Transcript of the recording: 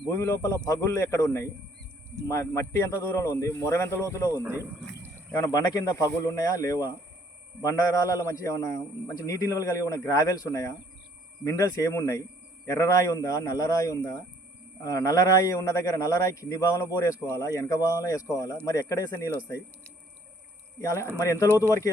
భూమి లోపల పగుళ్ళు ఎక్కడ ఉన్నాయి, మట్టి ఎంత దూరంలో ఉంది, మొరం ఎంత లోతులో ఉంది, ఏమైనా బండ కింద పగుళ్ళు ఉన్నాయా లేవా, బండరాలలో మంచి ఏమైనా మంచి నీటి నిల్వలు కలిగి ఉన్న గ్రావెల్స్ ఉన్నాయా, మినరల్స్ ఏమున్నాయి, ఎర్రరాయి ఉందా, నల్లరాయి ఉందా, నల్లరాయి ఉన్న దగ్గర నల్లరాయి కింది భాగంలో బోర్ వేసుకోవాలా, వెనక భాగంలో వేసుకోవాలా, మరి ఎక్కడ వేస్తే నీళ్ళు వస్తాయి, మరి ఎంత లోతు వరకు.